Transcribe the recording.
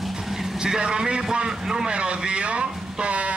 Στη διαδρομή λοιπόν νούμερο 2, το